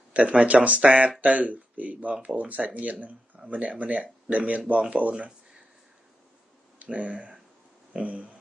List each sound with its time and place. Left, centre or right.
0.1 s speech: right
6.8 s speech: right
7.9 s a sound: right